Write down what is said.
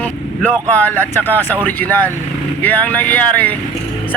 local at saka sa original. Kaya ang nangyayari,